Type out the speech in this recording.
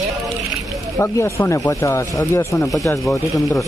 1150, 1150 ભાવ છે. તો મિત્રો.